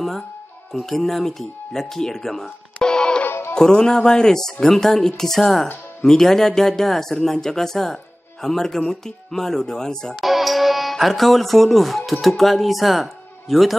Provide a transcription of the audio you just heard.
Kun kennaa miti, lakkii ergama. Kooroonaa vaayirus gamtaan ittisaa, miidiyaalee adda addaa sirnaan caqasaa, hamma argamutti maaloo dawaansaa. Harka wal fuudhuuf tuttuqqaa dhiisaa yoo ta'u.